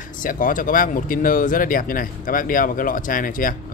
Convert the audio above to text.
Sẽ có cho các bác một cái nơ rất là đẹp như này, các bác đeo vào cái lọ chai này cho em.